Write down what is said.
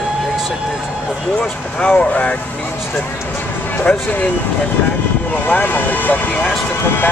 They said that the War Power Act means that the president can act unilaterally, but he has to come back.